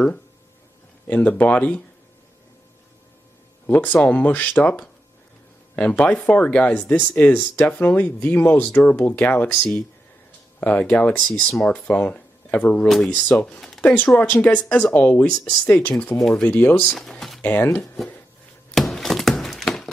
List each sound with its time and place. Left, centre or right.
1.0 s speech: centre
3.6 s speech: left
11.2 s speech: centre
11.7 s speech: centre
12.8 s speech: centre
13.1 s speech: centre
13.8 s speech: left
16.4 s speech: centre
16.8 s speech: centre
17.4 s speech: left
18.8 s a sound: centre